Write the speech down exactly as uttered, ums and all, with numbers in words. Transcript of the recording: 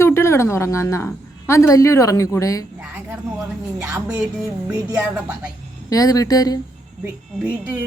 കുട്ടികൾ കിടന്നുറങ്ങാന്നാ? അത് വലിയൊരു ഉറങ്ങിക്കൂടെ? ഞാൻ കിടന്ന് ഉറങ്ങി. ഞാൻ വീട്ടിൽ വീട്ടുകാരുടെ പറയും. ഏത് വീട്ടുകാർ? വീട്ടിൽ.